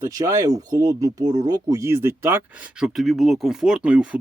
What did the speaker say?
Вистачає у холодну пору року їздить так, щоб тобі було комфортно і у.